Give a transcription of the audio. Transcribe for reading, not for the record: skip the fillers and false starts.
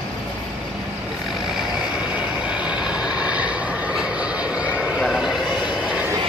Eyalama.